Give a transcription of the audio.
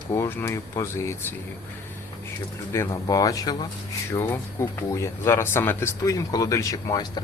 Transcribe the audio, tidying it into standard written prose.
Кожною позицією, щоб людина бачила, що купує. Зараз саме тестуємо холодильщик майстер.